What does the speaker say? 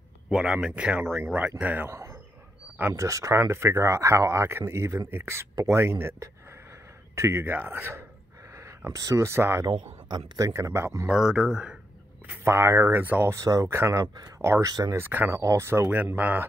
What I'm encountering right now. I'm just trying to figure out how I can even explain it to you guys. I'm suicidal. I'm thinking about murder. Fire is also kind of, arson is kind of also in my